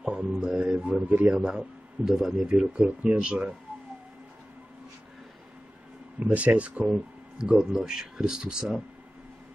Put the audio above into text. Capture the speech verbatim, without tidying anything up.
On w Ewangelii Jana udowadnia wielokrotnie, że mesjańską godność Chrystusa.